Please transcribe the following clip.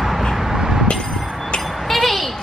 Hey!